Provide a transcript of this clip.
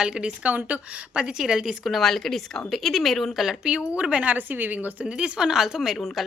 వాళ్ళకి డిస్కౌంట్, 10 చీరలు తీసుకున్న వాళ్ళకి డిస్కౌంట్. ఇది maroon colour, pure Banarasi weaving వస్తుంది. This one also maroon colour.